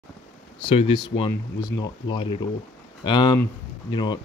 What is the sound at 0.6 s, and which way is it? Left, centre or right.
Speech, centre.